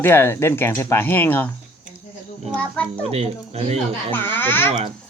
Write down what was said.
เตี้ยเด่นแกงใส่ป๋าแห้งเหรอ วันนี้ อันนี้เปิ้นฮ้องว่า